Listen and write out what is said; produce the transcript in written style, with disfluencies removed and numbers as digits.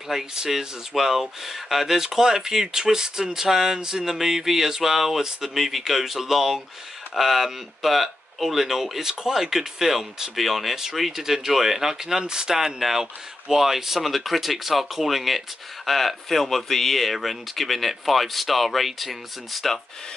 Places as well. There's quite a few twists and turns in the movie as well as the movie goes along. But all in all, it's quite a good film, to be honest. Really did enjoy it, and I can understand now why some of the critics are calling it Film of the Year and giving it 5-star ratings and stuff.